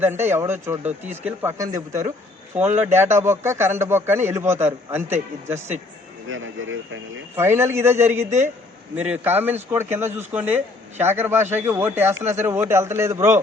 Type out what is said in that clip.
అంటే ఎవడో చూడ్డు, తీసుకెళ్లి పక్కన దెబ్బతారు. ఫోన్లో డేటా బొక్క, కరెంట్ బొక్క అని వెళ్ళిపోతారు, అంతే. ఇది జస్ట్ it. ఫైనల్గా ఇదే జరిగిద్ది. మీరు కామెంట్స్ కూడా కింద చూసుకోండి. శేఖర్ బాషాకి ఓటు వేస్తున్నా సరే ఓటు వెళ్తలేదు బ్రో.